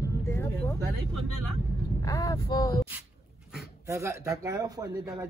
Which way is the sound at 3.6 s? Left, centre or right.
Centre.